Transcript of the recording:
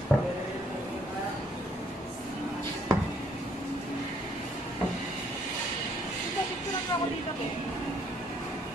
Dito, picturean mo ako dito, be.